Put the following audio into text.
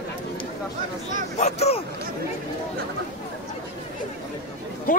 Patron.